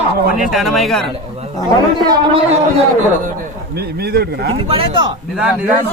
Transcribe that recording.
కొన్నింటి అన్నమయ్య గారు. నిదానం.